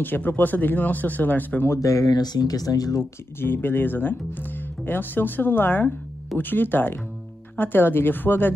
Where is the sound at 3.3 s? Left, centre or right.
Left.